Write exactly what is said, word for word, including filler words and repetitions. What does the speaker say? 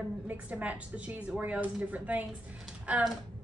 Mixed and matched the cheese Oreos and different things. Um,